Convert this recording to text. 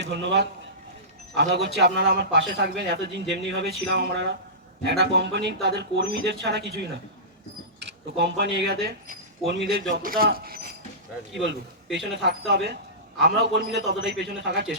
ধন্যবাদ। আশা করছি আপনারা আমার পাশে থাকবেন। এতদিন যেমনিভাবে ছিলাম আমরা, একটা কোম্পানি তাদের কর্মীদের ছাড়া কিছুই না। তো কোম্পানি এগাতে কর্মীদের যতটা কি বলবো পেছনে থাকতে হবে, আমরাও কর্মীদের ততটাই পেছনে থাকার চেষ্টা।